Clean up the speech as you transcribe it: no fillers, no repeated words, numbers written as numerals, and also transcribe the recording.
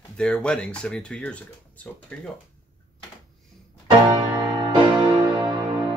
Their wedding 72 years ago. So here you go.